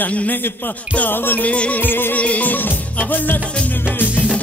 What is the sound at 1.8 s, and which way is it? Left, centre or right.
Music, left.